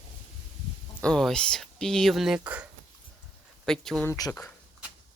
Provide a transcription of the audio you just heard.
Ось, півник, петюнчик.